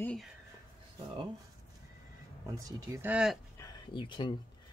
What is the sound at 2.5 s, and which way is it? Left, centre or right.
Speech, centre.